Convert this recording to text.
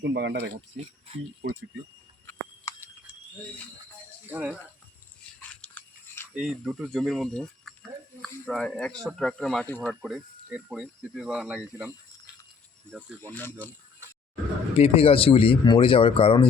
নতুন বাগানটা দেখাচ্ছি কি পরিস্থিতি। এখানে এই দুটো জমির মধ্যে প্রায় 100 ট্রাক্টর মাটি ভরাট করে এরপরে পেঁপে বাগান লাগিয়েছিলাম, যাতে বন্যার জল। পেঁপে গাছগুলি মরে যাওয়ার কারণ।